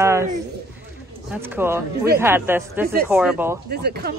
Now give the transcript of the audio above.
That's cool. We've had this. This is horrible. Does it come